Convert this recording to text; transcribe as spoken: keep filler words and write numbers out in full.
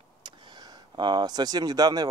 А, совсем недавно я